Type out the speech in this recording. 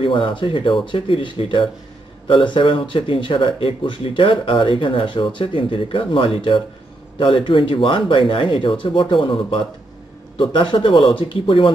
পরিমাণ আছে সেটা হচ্ছে 30 লিটার। তাহলে 7 হচ্ছে 3 সারা 21 লিটার, আর এখানে আসে হচ্ছে 3 তিরিকা 9 লিটার। তাহলে 21/9 এটা হচ্ছে বর্তমান অনুপাত। তো তার সাথে বলা হচ্ছে কি পরিমাণ।